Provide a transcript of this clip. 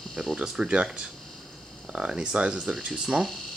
It'll just reject any sizes that are too small.